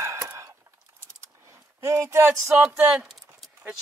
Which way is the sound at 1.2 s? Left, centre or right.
Right.